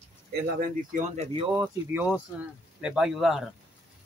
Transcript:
Es la bendición de Dios y Dios les va a ayudar.